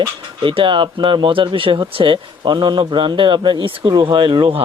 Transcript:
এটা আপনার মজার বিষয় হচ্ছে অন্য অন্য ব্র্যান্ডের আপনার স্ক্রু হয় লোহা।